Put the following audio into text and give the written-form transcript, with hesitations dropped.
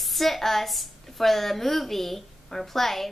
Sit us for the movie or play.